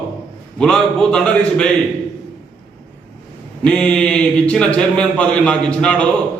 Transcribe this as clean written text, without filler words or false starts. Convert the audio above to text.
గులాబీ పువ్వు దండ తీసి పోయి నీకు ఇచ్చిన చైర్మన్ పదవి నాకు ఇచ్చినాడు.